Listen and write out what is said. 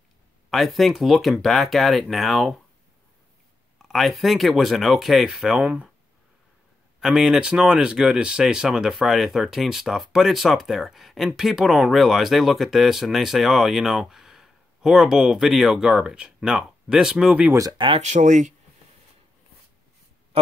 I think looking back at it now, I think it was an okay film. I mean, it's not as good as, say, some of the Friday the 13th stuff, but it's up there. And people don't realize. They look at this and they say, oh, you know, horrible video garbage. No, this movie was actually